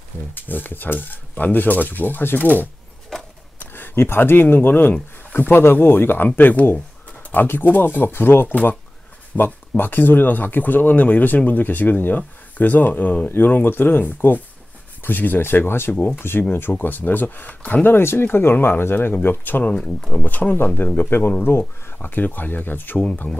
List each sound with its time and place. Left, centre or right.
0.3 s speech: left
3.1 s a sound: centre
3.5 s speech: left
6.2 s speech: left
8.5 s speech: left
19.7 s speech: centre
20.2 s speech: left
22.9 s speech: left